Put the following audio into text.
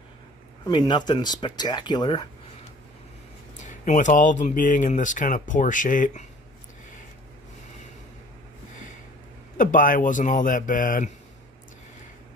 I mean, nothing spectacular. And with all of them being in this kind of poor shape, the buy wasn't all that bad.